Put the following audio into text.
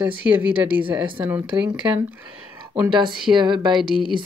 Das hier wieder diese Essen und Trinken. Und das hier bei die.